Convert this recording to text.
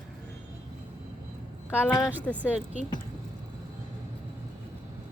Colour আসতেছে আর কি।